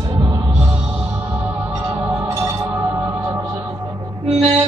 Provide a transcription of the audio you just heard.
Mais.